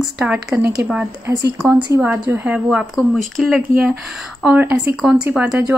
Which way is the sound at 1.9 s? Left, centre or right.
Right.